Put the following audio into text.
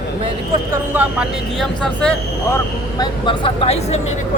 मैं रिक्वेस्ट करूंगा माननीय जीएम सर से और मैं बरसाताई से मेरे को।